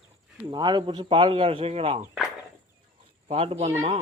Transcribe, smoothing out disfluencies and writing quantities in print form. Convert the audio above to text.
மாடு பிடிச்சி பால் கற சீக்கிரம். பாட்டு பண்ணுமா?